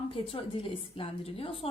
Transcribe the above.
Petro adıyla isimlendiriliyor.